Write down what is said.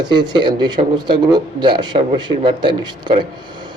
চেয়েছে আন্তরিক সংস্থাগুলো, যা সর্বশেষ বার্তায় নিশ্চিত করে।